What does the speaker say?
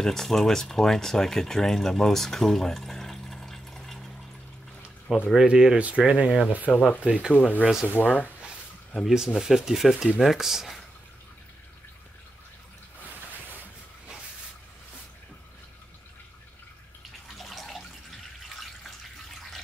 At its lowest point so I could drain the most coolant. While the radiator's draining, I'm going to fill up the coolant reservoir. I'm using the 50-50 mix.